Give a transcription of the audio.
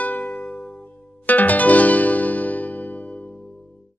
(no speech)